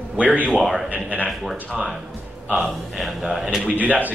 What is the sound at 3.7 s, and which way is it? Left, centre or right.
Speech, right.